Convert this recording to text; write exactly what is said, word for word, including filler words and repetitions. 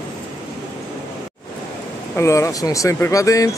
Allora, sono sempre qua dentro.